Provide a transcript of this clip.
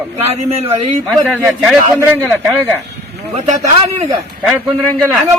ಗಾದಿ ಮೇಲೆ ಒಳ್ಳೆ 20 ಕೆಜಿ. ತೆಳಗ್ ಕುಂದ್ರಂಗಿಲ್ಲ, ತೆಳಗ. ಗೊತ್ತಾತಾ ನಿನಗ? ತೆಳಗ್ ಕುಂದ್ರಂಗಿಲ್ಲ. ಹಂಗ.